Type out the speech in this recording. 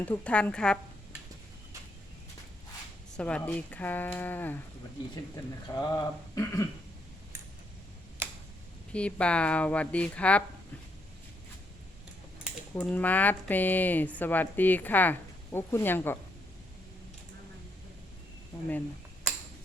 ทุกท่านครับ สวัสดีค่ะ สวัสดีเช่นกันนะครับ พี่บ่าวสวัสดีครับ คุณมาร์ทเมย์สวัสดีค่ะ โอ้คุณยังก็ โมเมน